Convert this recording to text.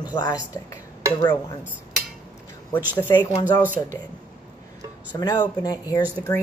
Plastic, the real ones, which the fake ones also did. So I'm going to open it. Here's the green.